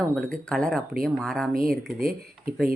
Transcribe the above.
உங்களுக்கு கலர் அப்படியே மாறாமையே இருக்குது. இப்போ.